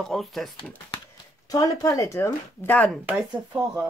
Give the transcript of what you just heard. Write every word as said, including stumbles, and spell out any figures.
Austesten. Tolle Palette. Dann bei Sephora.